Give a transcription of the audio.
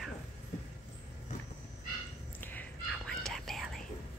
I want that belly.